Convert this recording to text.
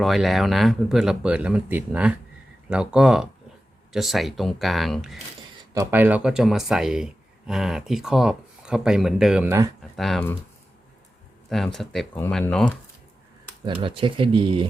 ร้อยแล้วนะ เพื่อนๆเราเปิดแล้วมันติดนะ เราก็ จะใส่ตรงกลาง ต่อไปเราก็จะมาใส่ ที่ครอบเข้าไปเหมือนเดิมนะ ตาม step ของมันเนาะ เพื่อนเราเช็คให้ดี